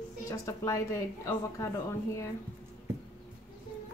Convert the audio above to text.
Just apply the avocado on here.